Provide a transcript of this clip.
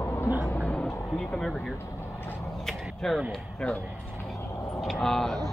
Can you come over here? Terrible, terrible.